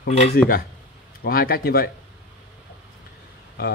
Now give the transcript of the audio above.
Không có gì cả. Có hai cách như vậy.